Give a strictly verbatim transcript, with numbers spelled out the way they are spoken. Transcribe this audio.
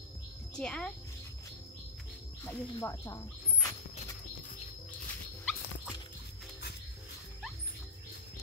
ជាដាក់យកសម្បកចោល។